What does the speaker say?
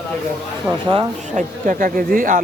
শসা 60 টাকা কেজি।